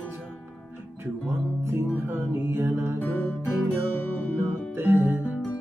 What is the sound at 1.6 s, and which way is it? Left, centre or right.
Music, right.